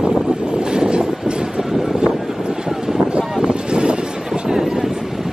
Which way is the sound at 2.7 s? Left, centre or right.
Centre.